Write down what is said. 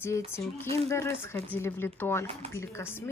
Детям киндеры, сходили в Летуаль, купили косметику.